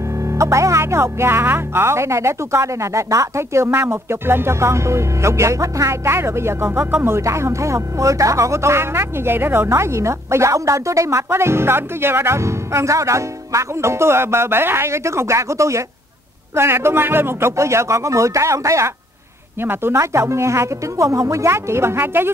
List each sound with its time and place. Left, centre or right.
0.3 s speech: right
9.7 s speech: right
19.6 s a woman's voice: right
20.0 s speech: right